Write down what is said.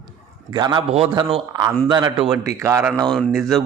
ఘనబోధను అందనటువంటి కారణం, నిజ.